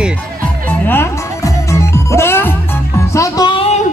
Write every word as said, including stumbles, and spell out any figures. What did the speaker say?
Ya. Udah? Satu.